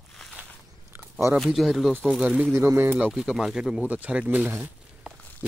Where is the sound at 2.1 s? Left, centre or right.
Centre.